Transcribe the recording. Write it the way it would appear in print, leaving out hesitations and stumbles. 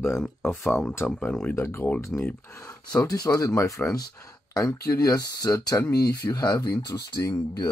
Than a fountain pen with a gold nib. So this was it, my friends. I'm curious, tell me if you have interesting